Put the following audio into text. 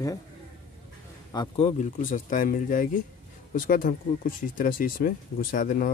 है, आपको बिल्कुल सस्ता में मिल जाएगी। उसके बाद हमको कुछ इस तरह से इसमें घुसा देना।